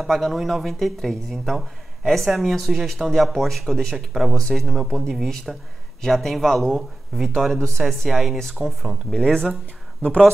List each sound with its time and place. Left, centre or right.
0.0 s speech: centre
4.8 s speech: centre
9.1 s speech: centre
10.0 s speech: centre